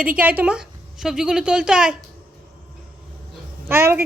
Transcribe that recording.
এদিকে আয় তো মা, সবজিগুলো তোলতে আয়, আয় আমাকে।